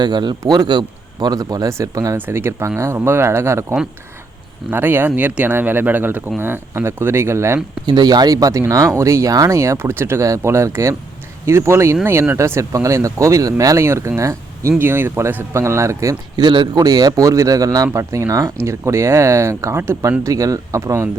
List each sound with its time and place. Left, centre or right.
0.0 s a man's voice: right
2.1 s speech: right
7.9 s speech: right
10.2 s speech: right
13.8 s speech: right
14.8 s speech: right
15.5 s speech: right
16.4 s a man's voice: right
20.0 s speech: right